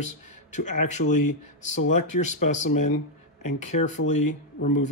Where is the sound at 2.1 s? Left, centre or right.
Left.